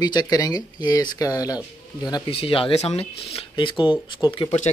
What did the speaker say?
भी चेक करेंगे। ये इसका जो है ना पीसी आ गए सामने, इसको स्कोप के ऊपर चेक।